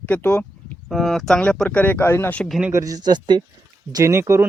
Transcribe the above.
शक्यतो चांगल्या प्रकारे एक अळीनाशक घेणे गरजेचं असते, जेणेकरून.